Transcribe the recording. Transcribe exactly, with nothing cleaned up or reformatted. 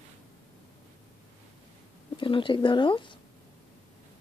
I'm gonna take that off.